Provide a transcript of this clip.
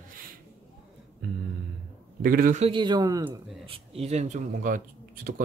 근데 그래도 흑이 좀 네. 이젠 좀 뭔가 주도권.